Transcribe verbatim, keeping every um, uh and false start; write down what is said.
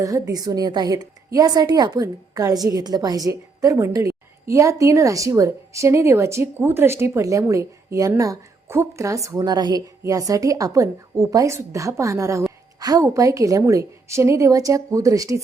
दिसून येत आहेत. यासाठी आपण काळजी घेतलं पाहिजे. तर मंडळी, या तीन राशीवर शनिदेवाची कुदृष्टी पडल्यामुळे यांना खूप त्रास होणार आहे. यासाठी आपण उपाय सुद्धा पाहणार आहोत. हा उपाय केल्यामुळे शनिदेवाच्या कुदृष्टी.